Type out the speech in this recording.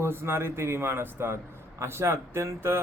पोहोचणारे ते विमान असतात. अशा अत्यंत.